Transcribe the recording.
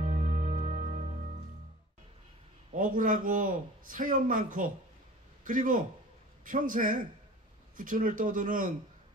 억울하고 사연 많고 그리고 평생 부천을 떠도는.